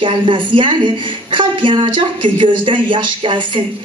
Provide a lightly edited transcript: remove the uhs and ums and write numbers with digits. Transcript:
Gəlməz. Yəni kalp yanacaq ki, gözdən yaş gəlsin.